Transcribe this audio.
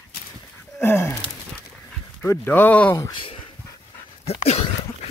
Good dogs.